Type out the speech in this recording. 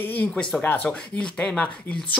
In questo caso il tema, il